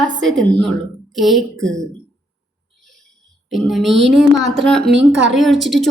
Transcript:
തിന്നുള്ളൂ. Cake, പിന്നെ മീൻ മാത്രം, മീൻ കറി ഒഴിച്ചിട്ട്.